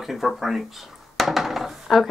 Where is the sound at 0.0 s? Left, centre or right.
Centre.